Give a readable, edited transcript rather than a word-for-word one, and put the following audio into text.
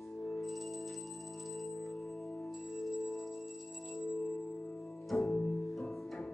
(no speech)